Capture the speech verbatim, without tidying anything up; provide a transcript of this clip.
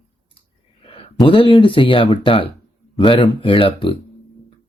முதலீடு செய்யாவிட்டால் வரும் இழப்பு.